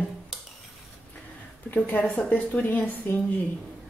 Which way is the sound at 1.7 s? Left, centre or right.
Left.